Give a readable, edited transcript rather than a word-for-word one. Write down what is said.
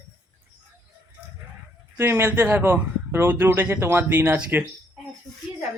তুমি মেলতে থাকো, রৌদ্র উঠেছে, তোমার দিন আজকে। হ্যাঁ, শুকিয়ে যাবে।